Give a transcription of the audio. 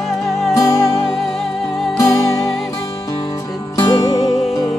The day.